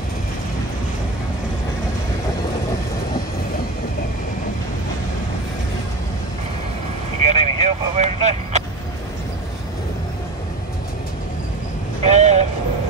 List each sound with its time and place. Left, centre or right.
7.2 s sheep: right
12.0 s vehicle: right